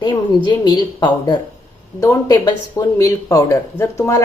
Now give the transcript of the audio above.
ते म्हणजे milk powder. 2 tablespoon milk powder. जर तुम्हाला